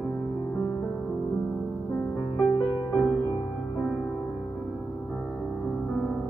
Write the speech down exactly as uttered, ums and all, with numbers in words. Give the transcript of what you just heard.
(no speech)